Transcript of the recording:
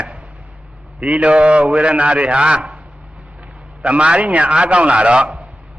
ဒီလိုဝေဒနာတွေဟာ သမာဓိဉာဏ်အားကောင်းလာတော့။